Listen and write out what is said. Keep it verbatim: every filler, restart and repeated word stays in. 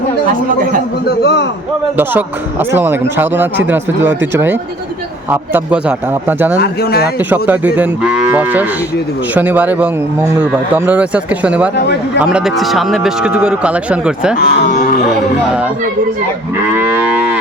দর্শক আসসালামু আলাইকুম, স্বাগত জানাচ্ছি দিনাজপুর জেলার ঐতিহ্যবাহী আফতাবগঞ্জ হাট। আর আপনারা জানেন এই হাটটি সপ্তাহে দুই দিন বসে, শনিবার এবং মঙ্গলবার। তো আমরা রয়েছে আজকে শনিবার। আমরা দেখছি সামনে বেশ কিছু গরু কালেকশন করছে। আহ,